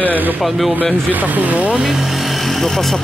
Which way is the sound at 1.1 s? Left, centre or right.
Right.